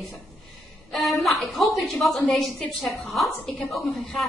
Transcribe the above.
Nou, ik hoop dat je wat aan deze tips hebt gehad. Ik heb ook nog een grafisch.